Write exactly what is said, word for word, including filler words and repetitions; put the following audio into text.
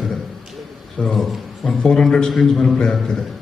So ಒಂದು four hundred screens ಮೇಲೆ play ಆಗ್ತಿದೆ.